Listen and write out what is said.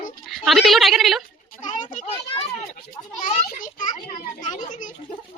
అభి పిలు, టైగర్ పిలు.